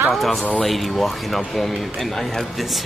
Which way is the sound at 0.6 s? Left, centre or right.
Centre.